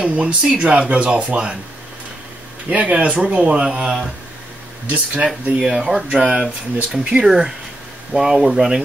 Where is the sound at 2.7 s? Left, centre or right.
Right.